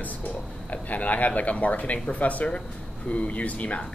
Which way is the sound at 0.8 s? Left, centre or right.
Left.